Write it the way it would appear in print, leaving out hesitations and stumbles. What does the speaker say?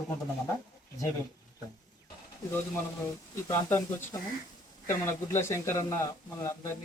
కోరుకుంటున్నామన్న. జై భీమ్. ఈరోజు మనము ఈ ప్రాంతానికి వచ్చినాము. ఇక్కడ మన గుడ్ల శంకరన్న మన అందరినీ.